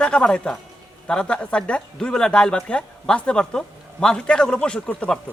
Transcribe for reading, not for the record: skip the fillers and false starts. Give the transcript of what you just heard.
টাকা পাঠাইতা, তারা চারটা দুই বেলা ডাল ভাত খেয়ে বাঁচতে পারতো, মানুষের টাকাগুলো পরিশোধ করতে পারতো।